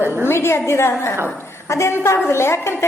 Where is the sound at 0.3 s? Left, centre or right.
Left.